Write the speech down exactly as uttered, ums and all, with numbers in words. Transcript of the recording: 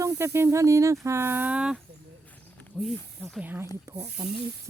ลงแต่เพียงเท่านี้นะคะ อุ้ยเราไปหาเห็ดเพาะกันนะ